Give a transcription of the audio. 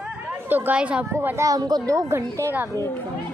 तो गाइस आपको पता है हमको 2 घंटे का वेट करना।